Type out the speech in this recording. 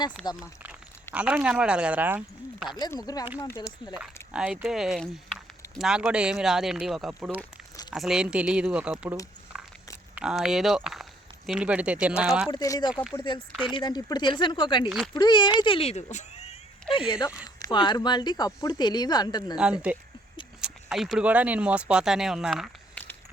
వస్తుందమ్మా. అందరం కనబడాలి కదరా. పర్లేదు, ముగ్గురు వెళ్తున్నాం తెలుస్తుందిలే. అయితే నాకు కూడా ఏమి రాదండి ఒకప్పుడు, అసలు ఏం తెలియదు ఒకప్పుడు. ఏదో తిండి పెడితే తిన్నావా. ఒకప్పుడు తెలియదు, ఒకప్పుడు తెలుసు తెలియదు అంటే ఇప్పుడు తెలుసు అనుకోకండి, ఇప్పుడు ఏమీ తెలియదు, ఏదో ఫార్మాలిటీకి అప్పుడు తెలియదు అంటుంది. అంతే. ఇప్పుడు కూడా నేను మోసపోతానే ఉన్నాను.